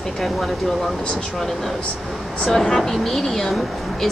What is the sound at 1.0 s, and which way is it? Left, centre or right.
Speech, left.